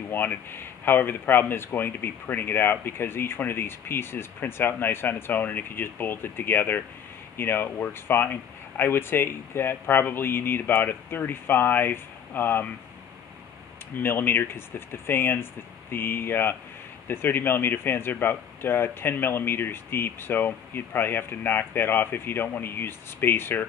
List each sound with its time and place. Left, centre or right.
0.1 s speech: left
13.9 s speech: left